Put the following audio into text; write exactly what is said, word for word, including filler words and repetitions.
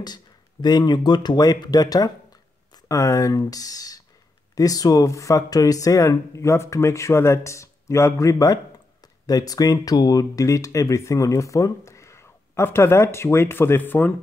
Then you go to wipe data, and this will factory reset, and you have to make sure that you agree but that it's going to delete everything on your phone. After that, you wait for the phone.